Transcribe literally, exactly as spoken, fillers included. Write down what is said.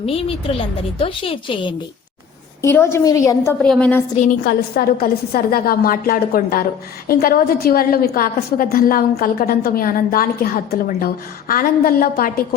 మీ మిత్రులందరితో share చేయండి. ఈరోజు మీరు ఎంతో ప్రియమైన స్త్రీని కలుస్తారు. కలిసి సరదాగా మాట్లాడుకుంటారు. ఇంకా రోజు చివరిలో మీకు ఆకస్మిక ధనలాభం కలగడంతో మీ ఆనందానికి హద్దులు ఉండవు. ఆనందంలో పార్టీ.